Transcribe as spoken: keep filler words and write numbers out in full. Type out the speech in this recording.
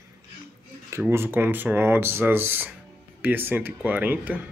Que eu uso como surrounds as P cento e quarenta.